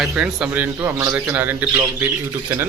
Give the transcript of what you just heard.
Hi friends, আমি রিন্টু, আপনারা দেখছেন আইডেন্টি ব্লগ দ্বীপ ইউটিউব চ্যানেল।